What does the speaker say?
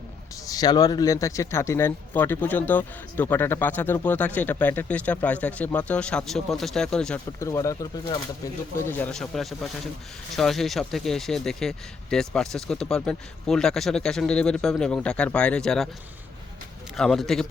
সালোয়ারের লেন্থ থাকছে 39-40 পর্যন্ত। দোপাট্টাটা 5 হাতের উপরে থাকছে। এটা প্যান্টের পিসটা প্রাইস থাকছে মাত্র 750 টাকা করে। ঝটপট করে অর্ডার করে ফেলবেন। আমাদের ফেসবুক পেজে যারা শপের আশেপাশে আসেন, সরাসরি শপ থেকে এসে দেখে ড্রেস পারচেস করতে পারবেন। ফুল ঢাকা শহরে cash on delivery পাবেন এবং ঢাকার বাইরে যারা আমাদের থেকে।